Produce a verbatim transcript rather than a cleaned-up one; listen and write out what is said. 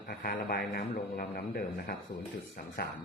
อาคารระบายน้ำลงลำน้ำเดิมนะครับ ศูนย์จุดสามสาม